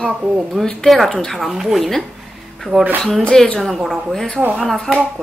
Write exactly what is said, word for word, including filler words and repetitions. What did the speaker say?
하고 물때가 좀 잘 안 보이는? 그거를 방지해주는 거라고 해서 하나 사봤고요.